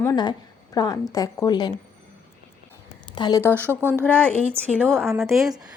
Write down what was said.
কামনায় প্রাণ ত্যাগ করলেন। তাহলে দর্শক বন্ধুরা, এই ছিল আমাদের।